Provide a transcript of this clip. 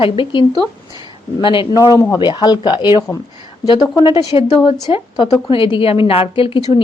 থাকবে, কিন্তু মানে নরম হবে হালকা এরকম। যতক্ষণ এটা সেদ্ধ হচ্ছে ততক্ষণ এদিকে আমি নারকেল কিছু।